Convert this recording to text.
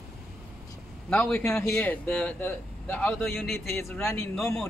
Now we can hear the auto unit is running normally.